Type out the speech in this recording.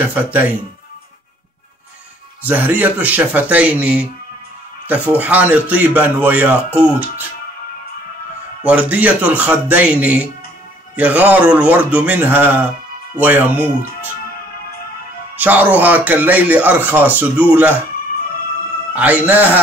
الشفتين. زهرية الشفتين تفوحان طيبا وياقوت، وردية الخدين يغار الورد منها ويموت. شعرها كالليل أرخى سدوله، عيناها.